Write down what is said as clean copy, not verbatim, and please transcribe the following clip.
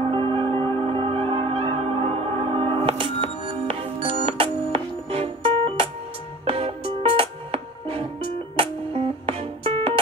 (no speech)